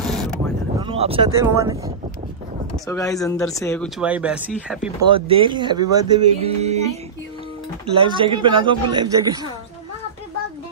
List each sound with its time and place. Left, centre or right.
0.0 s a sound: centre
0.7 s speech: centre
2.9 s speech: centre
4.0 s speech: centre
5.0 s speech: centre
7.9 s speech: centre